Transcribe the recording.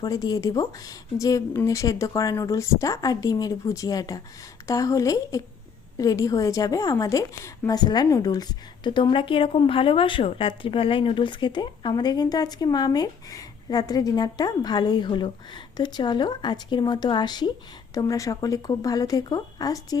পরে দিয়ে দিব যে সেদ্ধ করা নুডলসটা আর ডিমের ভুজিয়াটা, তাহলেই রেডি হয়ে যাবে আমাদের মশলা নুডলস। তো তোমরা কি এরকম ভালোবাসো রাত্রিবেলায় নুডলস খেতে? আমাদের কিন্তু আজকে মামের রাত্রে ডিনারটা ভালোই হলো। তো চলো আজকের মতো আসি, তোমরা সকলে খুব ভালো থেকো, আসছি।